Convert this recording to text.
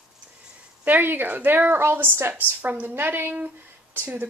There you go. There are all the steps from the netting to the